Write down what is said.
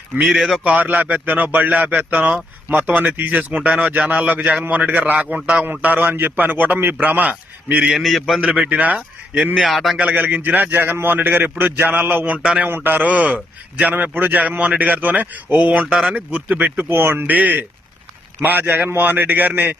మీరేదో కార్లు ఆపేస్తానో, బళ్ళు ఆపేస్తానో, మొత్తం అన్ని తీసేసుకుంటానో, జనాల్లోకి జగన్మోహన్ రెడ్డి గారు రాకుండా ఉంటారు అని చెప్పి అనుకోవటం మీ భ్రమ. మీరు ఎన్ని ఇబ్బందులు పెట్టినా, ఎన్ని ఆటంకాలు కలిగించినా జగన్మోహన్ రెడ్డి గారు ఎప్పుడు జనాల్లో ఉంటానే ఉంటారు. జనం ఎప్పుడు జగన్మోహన్ రెడ్డి గారితోనే ఉంటారని గుర్తు పెట్టుకోండి. మా జగన్మోహన్ రెడ్డి గారిని.